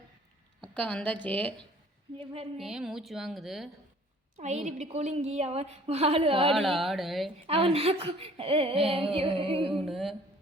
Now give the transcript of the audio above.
அக்கா வந்தாச்சு. இங்க பாருங்க. ஏன் மூச்சு வாங்குது? வயிறு இப்படி குலுங்கி அவன் வாழு வால் ஆடி ஆடு. அவன் நாக்கும். ஊன்னு.